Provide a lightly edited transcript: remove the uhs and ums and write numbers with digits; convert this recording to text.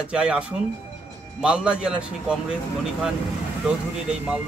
চাই আসুন মালদা জেলার সেই কংগ্রেস গনি খান চৌধুরীর এই মালদা।